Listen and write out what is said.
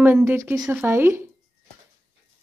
मंदिर की सफाई।